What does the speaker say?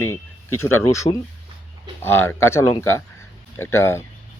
কিছুটা রসুন আর কাঁচা লঙ্কা একটা।